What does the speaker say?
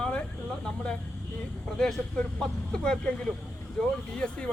നാളെ ഉള്ള നമ്മുടെ ഈ പ്രദേശത്ത് ഒരു 10 പേർക്കെങ്കിലും BSc.